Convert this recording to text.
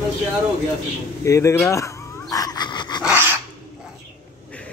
प्यार हो गया। ये देख रहा।